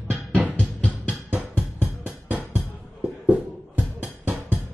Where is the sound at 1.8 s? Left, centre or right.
Right.